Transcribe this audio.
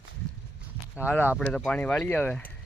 હાલો, આપણે તો પાણી વાળીએ હવે.